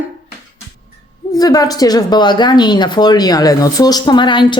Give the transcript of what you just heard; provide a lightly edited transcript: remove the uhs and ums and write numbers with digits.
Wybaczcie, że w bałaganie i na folii, ale no cóż, pomarańcze.